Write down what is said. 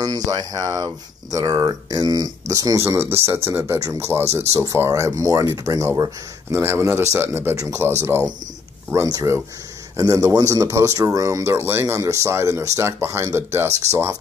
Ones I have that are in, this set's in a bedroom closet so far. I have more I need to bring over. And then I have another set in a bedroom closet I'll run through. And then the ones in the poster room, they're laying on their side and they're stacked behind the desk, so I'll have